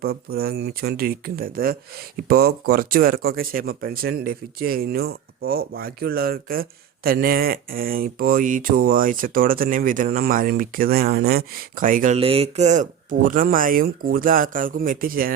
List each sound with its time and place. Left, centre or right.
0.3 s speech: right